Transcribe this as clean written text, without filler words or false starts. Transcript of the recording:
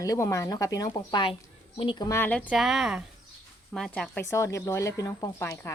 หรือบ่มาเนาะค่ะพี่น้องปองปายมื้อนี้ก็มาแล้วจ้า มาจากไปซ่อนเรียบร้อยแล้วพี่น้องปองปายค่ะ